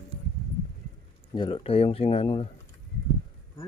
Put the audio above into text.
Njaluk dayung sing anu lah.